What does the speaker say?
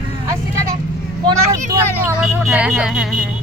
আসছি, tata. Phone আমার হ্যাঁ হ্যাঁ হ্যাঁ হ্যাঁ।